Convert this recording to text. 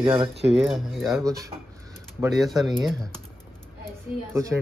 क्या रखी हुई है यार, कुछ बढ़िया सा नहीं है कुछ।